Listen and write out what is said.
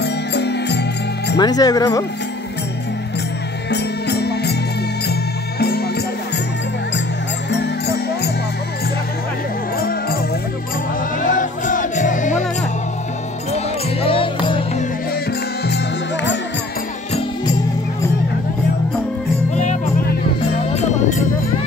मानिस आएको कुरा भयो।